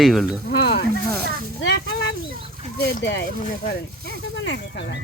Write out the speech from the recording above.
এই হলো। হ্যাঁ, যে কালার যে দেয় মনে করেন এক এক কালার।